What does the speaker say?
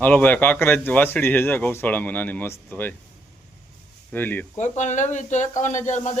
હાલો ભાઈ, કાંકરેજ વાસળી છે ગૌશાળામાં, નાની મસ્ત ભાઈ, જોઈ લ્યો. કોઈ પણ લેવી તો 51,000માં.